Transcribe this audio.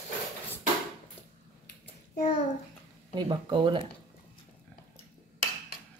នេះបោះកូន។